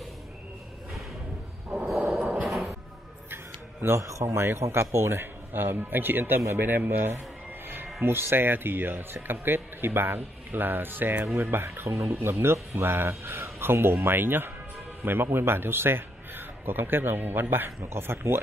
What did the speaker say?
Rồi, khoang máy, khoang capo này. Anh chị yên tâm là bên em mua xe thì sẽ cam kết khi bán là xe nguyên bản, không đụng ngập nước và không bổ máy nhá. Máy móc nguyên bản theo xe, có cam kết bằng văn bản và có phạt nguội.